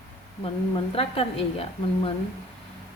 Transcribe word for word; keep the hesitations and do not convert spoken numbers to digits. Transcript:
เหมือนเหมือนรักกันอีกอะมันเหมือน